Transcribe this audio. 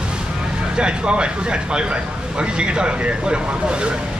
这一包来，这一包来，我去钱去走用者，我用环保来。